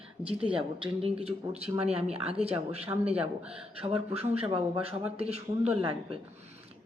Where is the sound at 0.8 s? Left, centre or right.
Right.